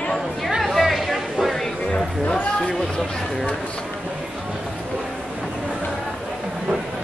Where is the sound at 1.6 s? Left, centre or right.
Centre.